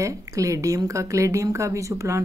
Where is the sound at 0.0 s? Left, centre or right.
Right.